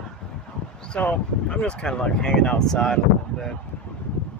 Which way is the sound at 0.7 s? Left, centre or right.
Centre.